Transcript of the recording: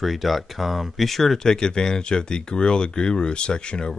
Be sure to take advantage of the Grill the Guru section over